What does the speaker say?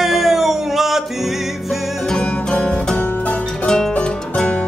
Eu lá tive.